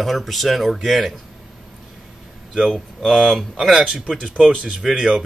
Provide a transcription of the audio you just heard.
100% organic. So I'm going to actually post this video.